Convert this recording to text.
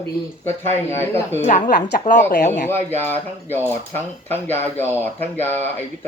ดี ก็ใช่ไงก็คือ หลังจากลอกแล้วไง ก็คือว่ายาทั้งหยอดทั้งยาหยอดทั้งยาไอวิตา